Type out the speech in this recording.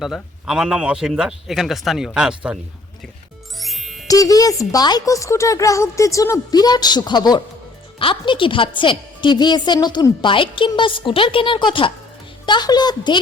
দাদা? আমার নাম অসীম দাস। এখানকার স্থানীয়? হ্যাঁ, স্থানীয়। ঠিক আছে। টিভিএস বাইক ও স্কুটার গ্রাহকদের জন্য বিরাট সুখবর। আপনি কি ভাবছেন টিভিএস এর নতুন বাইক কিংবা স্কুটার কেনার কথা? তাহলে আর দেরি।